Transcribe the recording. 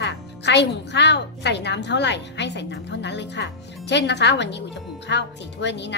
ใครหุงข้าวใส่น้ำเท่าไหร่ให้ใส่น้ำเท่านั้นเลยค่ะ เช่นนะคะ วันนี้อุ๋ยจะหุงข้าว4ถ้วยนี้นะ